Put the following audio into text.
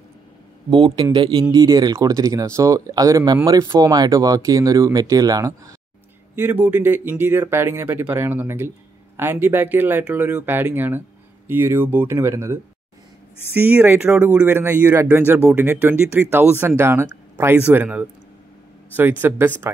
ബൂട്ടിന്റെ ഇൻറ്റീരിയറിൽ കൊടുത്തിരിക്കുന്നത്. സോ അതൊരു memory ഫോമായിട്ട് work ചെയ്യുന്നൊരു മെറ്റീരിയലാണ്. ഈ ഒരു ബൂട്ടിന്റെ ഇൻറ്റീരിയർ പാഡിങ്ങിനെ പറ്റി പറയുകയാണെന്നുണ്ടെങ്കിൽ ആൻറ്റി ബാക്ടീരിയൽ ആയിട്ടുള്ളൊരു പാഡിംഗ് ആണ് ഈ ഒരു ബൂട്ടിന് വരുന്നത്. സി റേറ്റഡോട് കൂടി വരുന്ന ഈ ഒരു അഡ്വഞ്ചർ ബൂട്ടിന് 23,000 ആണ് പ്രൈസ് വരുന്നത്. So it's a best price.